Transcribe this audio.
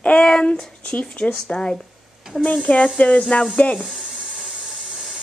And Chief just died. The main character is now dead.